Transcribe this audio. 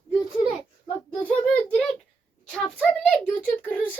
Götüne. Bak götüne böyle direkt çarpsa bile götü kırılsa.